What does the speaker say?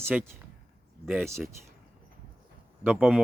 10 10. Допомога.